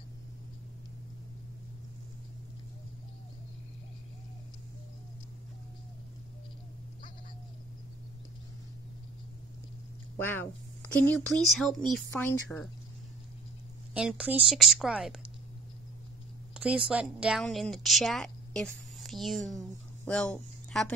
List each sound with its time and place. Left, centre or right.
10.1 s a woman's voice: centre
13.9 s a woman's voice: centre
16.5 s a woman's voice: centre